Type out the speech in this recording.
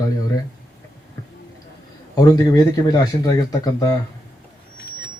ಅವರೇ, ಅವರೊಂದಿಗೆ ವೇದಿಕೆ ಮೇಲೆ ಆಸೀನರಾಗಿರ್ತಕ್ಕಂಥ.